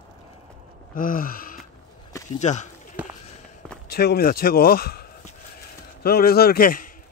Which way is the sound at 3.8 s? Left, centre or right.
Left.